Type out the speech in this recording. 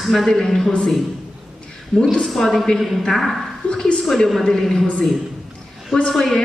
Madeleine Rosé. Muitos podem perguntar por que escolheu Madeleine Rosé. Pois foi